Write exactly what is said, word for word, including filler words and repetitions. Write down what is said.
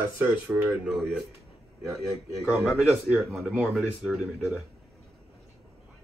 I search for it now, yeah. Yeah, yeah, yeah. yeah. Come, let me just hear it, man. The more I listen to the rhythm, it there.